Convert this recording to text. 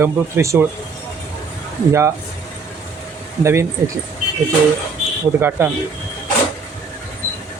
डमरू त्रिशूळ या नवीन याचे उद्घाटन.